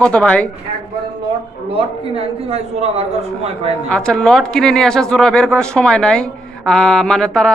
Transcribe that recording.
কত ভাই? একবারে লট লট কিনে আনছি ভাই, জোড়া বার করার সময় পাইনি। আচ্ছা, লট কিনে নিয়ে আসা, জোড়া বের করার সময় নাই, মানে তারা।